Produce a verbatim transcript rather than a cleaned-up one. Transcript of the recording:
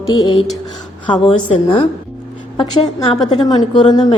Eight hours എന്ന്. പക്ഷെ നാൽപ്പത്തെട്ട് മണിക്കൂറൊന്നും.